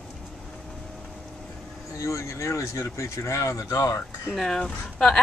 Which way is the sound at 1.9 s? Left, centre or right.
Left.